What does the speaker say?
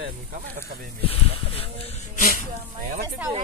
É, nunca mais vai ficar vermelho. Ela que deu.